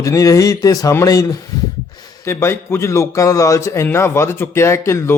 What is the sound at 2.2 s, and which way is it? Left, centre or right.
A man's voice, left.